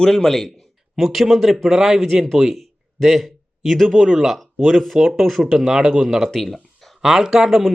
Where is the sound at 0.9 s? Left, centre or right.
Centre.